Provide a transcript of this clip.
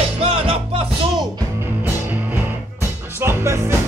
Má na pasu! Šlape si.